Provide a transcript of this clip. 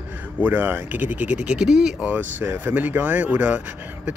Oder Giggity Giggity Giggity aus Family Guy oder bitte.